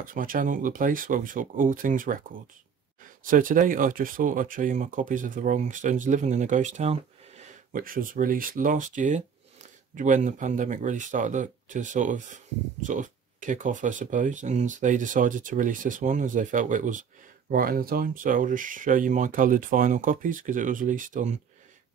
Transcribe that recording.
Back to my channel, the place where we talk all things records. So today I just thought I'd show you my copies of the Rolling Stones' Living in a Ghost Town, which was released last year when the pandemic really started to sort of kick off, I suppose, and they decided to release this one as they felt it was right in the time. So I'll just show you my coloured vinyl copies because it was released on